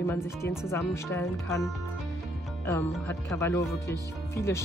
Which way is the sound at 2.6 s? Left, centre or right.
Centre.